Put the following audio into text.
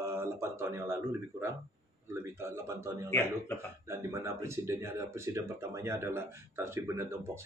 8 tahun yang lalu, lebih kurang lebih 8 tahun yang lalu, dan di mana presidennya adalah, presiden pertamanya adalah Tan Sri Bernard Dompok.